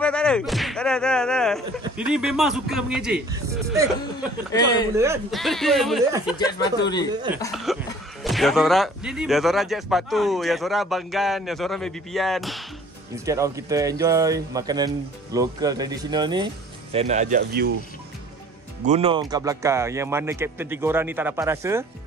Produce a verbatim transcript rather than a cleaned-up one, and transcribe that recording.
Tak ada. Tak ada, tak ada, tak ada. Ini memang suka mengejek. Eh, mula kan? Jack sepatu ni. Yang seorang, yang seorang Jack sepatu, yang seorang Abang Gan, yang seorang Baby Pian. Instead of kita enjoy makanan lokal tradisional ni, saya nak ajak view gunung kat belakang yang mana kapten tiga orang ni tak dapat rasa.